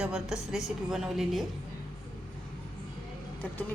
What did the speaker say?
जबरदस्त रेसिपी बनवलेली आहे. तर तुम्ही.